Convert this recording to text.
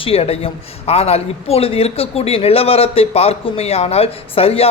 அடையும். ஆனால் இப்பொழுது இருக்கக்கூடிய நிலவரத்தை பார்க்குமேயானால் சரியான.